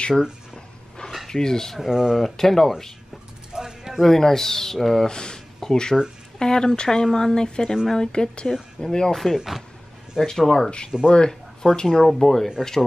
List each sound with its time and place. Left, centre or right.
1.3 s speech: centre
1.8 s speech: centre
2.2 s speech: centre
3.5 s mechanisms: centre
4.0 s speech: centre
5.0 s speech: centre
9.1 s speech: centre
10.9 s speech: centre
11.2 s speech: centre